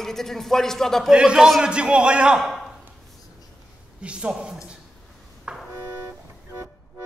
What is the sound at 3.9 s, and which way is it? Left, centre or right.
Speech, centre.